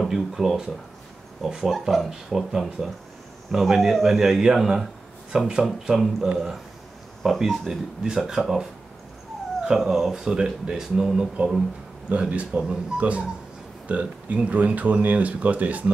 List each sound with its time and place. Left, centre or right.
0.1 s speech: centre
1.7 s speech: centre
7.2 s speech: centre
7.6 s speech: centre
9.8 s speech: centre
12.1 s speech: right